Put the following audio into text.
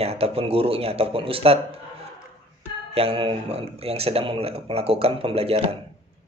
Ataupun gurunya ataupun ustadz yang sedang melakukan pembelajaran.